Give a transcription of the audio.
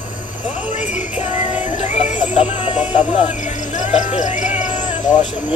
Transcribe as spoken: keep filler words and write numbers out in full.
Always be kind, always Atap, atap na. Atap dia. Bawah sini.